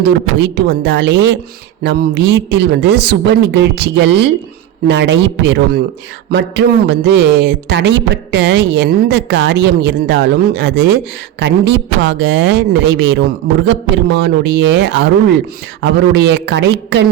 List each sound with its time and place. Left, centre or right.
0.3 s a man's voice: right